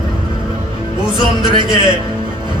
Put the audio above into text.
후손들에게.